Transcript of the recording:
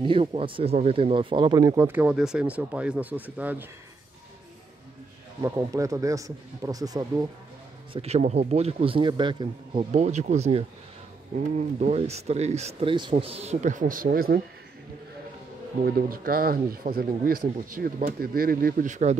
1.499. Fala pra mim quanto que é uma dessa aí no seu país, na sua cidade. Uma completa dessa, um processador. Isso aqui chama robô de cozinha Becken. Robô de cozinha. 1, 2, 3, 3 super funções, né? Moedor de carne, de fazer linguiça, embutido, batedeira e liquidificador.